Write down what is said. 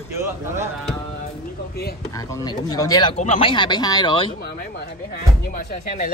Chưa, con này là như con kia. À, con này cũng như con vậy là cũng là máy 272 rồi. Đúng rồi, máy M272 nhưng mà xe này.